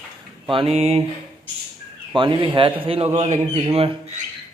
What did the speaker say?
पानी भी है तो सही लोगों, लेकिन फिर भी मैं।